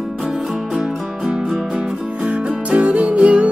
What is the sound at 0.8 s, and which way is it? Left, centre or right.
Music, centre.